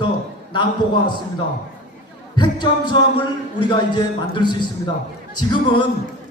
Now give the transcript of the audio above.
낭보가 왔습니다. 핵잠수함을 우리가 이제 만들 수 있습니다. 지금은.